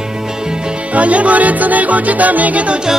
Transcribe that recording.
Aiankorhetsïni juchiti amiguitucha.